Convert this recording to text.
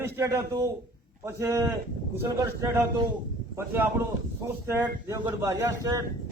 State હતું, પછી કુશલગઢ state હતું, પછી આપણું શું સ્ટેટ, દેવગઢ બારિયા સ્ટેટ.